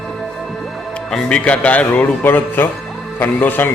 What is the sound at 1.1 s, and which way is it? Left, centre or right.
A man's voice, centre.